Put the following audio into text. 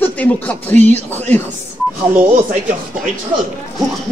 Demokratie ist. Hallo, seid ihr Deutsche? Guckt.